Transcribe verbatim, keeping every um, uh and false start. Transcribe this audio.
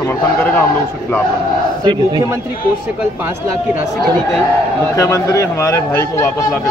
समर्थन करेगा, हम लोग उसके खिलाफ रहेंगे। सर, मुख्यमंत्री कोष से कल पाँच लाख की राशि भी दी गई। मुख्यमंत्री हमारे भाई को वापस ला।